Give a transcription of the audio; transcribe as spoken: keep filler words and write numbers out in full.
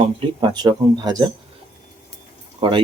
Complete পাঁচ রকম ভাজা কড়াই।